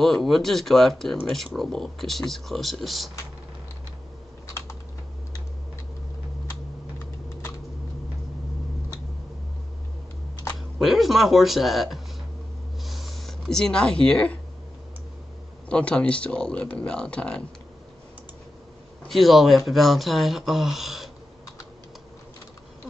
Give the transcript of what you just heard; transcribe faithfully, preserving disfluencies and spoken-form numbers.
We'll, we'll just go after Miss Roble because she's the closest. Where's my horse at? Is he not here? Don't tell me he's still all the way up in Valentine. He's all the way up in Valentine. Oh.